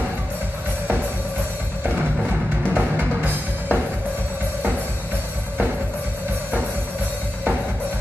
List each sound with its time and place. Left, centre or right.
2.7 s music: right